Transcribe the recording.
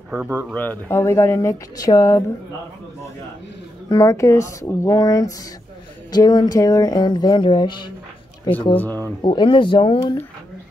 Herbert Red. Oh, we got a Nick Chubb, Marcus Lawrence, Jalen Taylor, and Vander Esch. Pretty cool. In the zone. Ooh, in the zone.